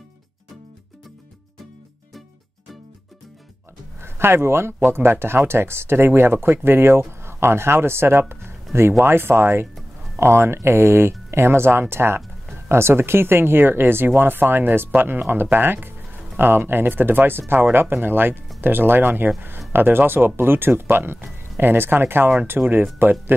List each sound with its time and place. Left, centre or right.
4.0 s speech: right
10.1 s speech: right